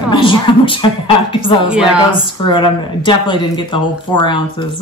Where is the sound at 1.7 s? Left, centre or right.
Centre.